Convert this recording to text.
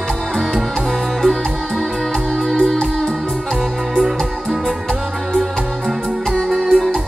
(no speech)